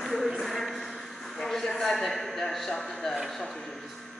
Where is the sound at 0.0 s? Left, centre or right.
Centre.